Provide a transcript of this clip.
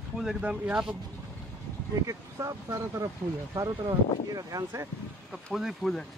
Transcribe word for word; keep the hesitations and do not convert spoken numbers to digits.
फूल एकदम यहाँ पर एक एक सब सारा तरफ फूल है, चारों तरफ देखिएगा ध्यान से तो फूल ही फूल है।